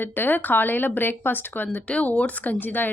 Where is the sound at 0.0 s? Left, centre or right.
Left.